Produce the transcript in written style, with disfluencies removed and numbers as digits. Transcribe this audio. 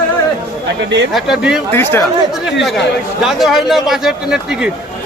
একটা ডিম 30 টাকা। 30 টাকা। যাতে হয় না বাসের ট্রেনের টিকিট।